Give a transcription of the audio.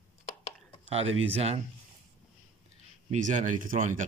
هذا ميزان إلكتروني.